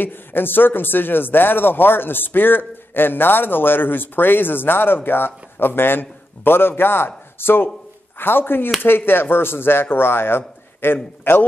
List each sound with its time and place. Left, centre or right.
0.0 s a man's voice: left